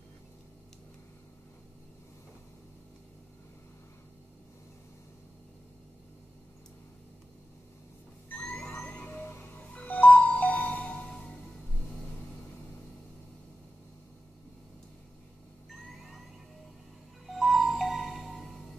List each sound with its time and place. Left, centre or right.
8.3 s music: centre
17.3 s music: centre